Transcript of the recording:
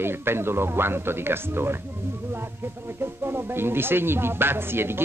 Il pendolo guanto di Gastone. In disegni di Bazzi e di